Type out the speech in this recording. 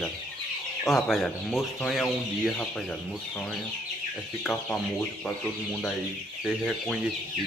Ó, rapaziada, meu sonho é um dia, rapaziada, meu sonho é ficar famoso pra todo mundo aí, ser reconhecido.